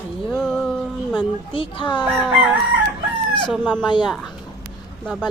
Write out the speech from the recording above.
Ayun, mantika. So mamaya, babalik.